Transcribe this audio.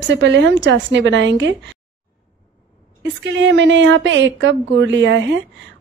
सबसे पहले हम चाशनी बनाएंगे। इसके लिए मैंने यहाँ पे 1 कप गुड़ लिया है।